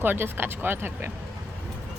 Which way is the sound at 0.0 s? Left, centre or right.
Right.